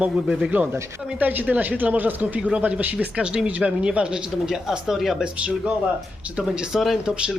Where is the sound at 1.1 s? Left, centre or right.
Right.